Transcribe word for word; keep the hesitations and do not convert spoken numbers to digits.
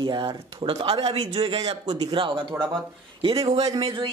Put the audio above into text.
यार थोड़ा तो अभी अभी जो है गाइस आपको दिख रहा होगा थोड़ा बहुत। ये देखो गाइस मैं जो।